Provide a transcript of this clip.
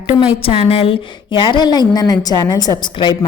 To my channel. ಯಾರೆಲ್ಲ ಇನ್ನೂ ನನ್ನ ಚಾನಲ್ ಸಬ್ಸ್ಕ್ರೈಬ್